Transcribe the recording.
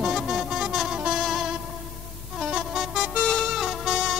(no speech)